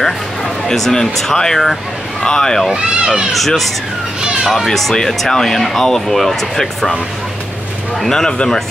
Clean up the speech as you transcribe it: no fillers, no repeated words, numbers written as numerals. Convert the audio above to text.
Here is an entire aisle of just obviously Italian olive oil to pick from. None of them are